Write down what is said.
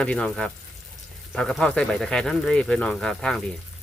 พี่น้องครับ ผัดกะเพราใส่ใบตะไคร้นั่นเลยพี่น้องครับทางพี่